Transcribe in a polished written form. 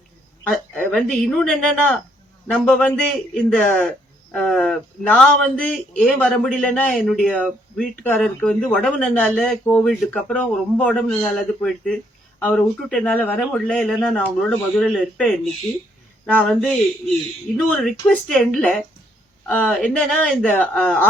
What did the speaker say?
வந்து இன்னொன்னு என்னன்னா, நம்ம வந்து இந்த நான் வந்து ஏன் வர முடியலன்னா, என்னுடைய வீட்டுக்காரருக்கு வந்து உடம்பு நன்னால, கோவிடுக்கு அப்புறம் ரொம்ப உடம்பு நன்னால அது போயிடுது. அவரை விட்டுட்டு என்னால வர முடியல. இல்லைன்னா நான் அவங்களோட மதுரையில இருப்பேன் இன்னைக்கு. நான் வந்து இன்னும் ஒரு ரிக்வெஸ்ட் எண்ட்ல என்னன்னா, இந்த